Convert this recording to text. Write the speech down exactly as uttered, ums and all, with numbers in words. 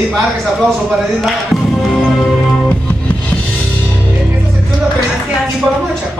Márquez, aplauso para Edith Márquez. Esta sección la pedí y para Macha.